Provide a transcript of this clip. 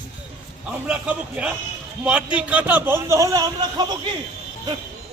আমরা খাবো কি? হ্যাঁ, মাটি কাটা বন্ধ হলে আমরা খাবো কি?